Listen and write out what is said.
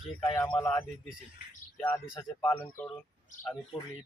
जे काही आम्हाला आदेश देशील त्या आदेशाचे पालन करून आम्ही पुढील.